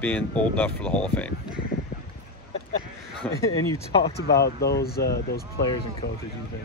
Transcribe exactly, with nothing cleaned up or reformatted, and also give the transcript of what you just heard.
Being old enough for the Hall of Fame. And you talked about those uh, those players and coaches you've been.